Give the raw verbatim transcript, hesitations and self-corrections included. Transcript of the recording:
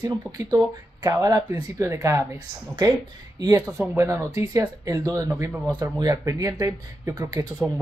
Un poquito cabal al principio de cada mes, ¿ok? Y estas son buenas noticias. El dos de noviembre vamos a estar muy al pendiente. Yo creo que estos son